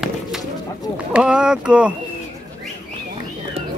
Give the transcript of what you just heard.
Paco.